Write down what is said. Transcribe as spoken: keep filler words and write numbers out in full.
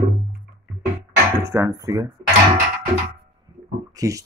Kartoshkani ustiga kiyik.